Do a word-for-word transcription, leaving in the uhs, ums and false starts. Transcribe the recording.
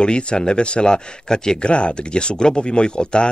Lica nevesela, kad je grad gdje su grobovi mojih otaca.